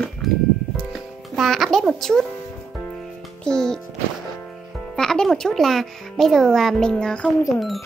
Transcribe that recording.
Và update một chút là bây giờ mình không dùng.